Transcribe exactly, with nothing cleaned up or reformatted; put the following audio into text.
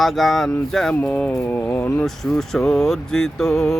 বাগান যেমন সুসজ্জিত।